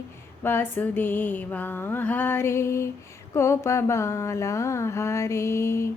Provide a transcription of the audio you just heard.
Vasudeva Hare Gopabala Hare.